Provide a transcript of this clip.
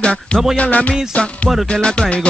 No voy a la misa porque la traigo.